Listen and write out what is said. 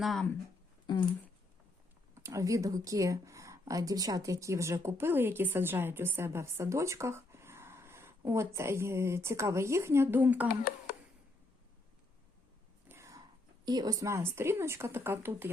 На відгуки дівчат, які вже купили, які саджають у себе в садочках. От, цікава їхня думка. І ось моя сторіночка така, тут.